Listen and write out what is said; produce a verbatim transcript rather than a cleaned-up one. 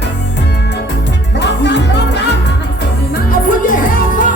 พร้อมกันพร้อมกันเอา Put your hands up.